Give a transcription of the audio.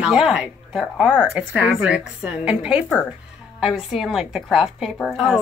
Malachite. Yeah, there are. It's fabrics crazy. And paper. I was seeing like the craft paper. Oh,